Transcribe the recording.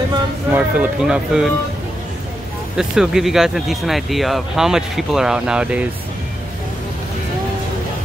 More Filipino food. This will give you guys a decent idea of how much people are out nowadays.